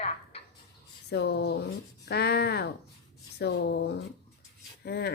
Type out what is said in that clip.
2925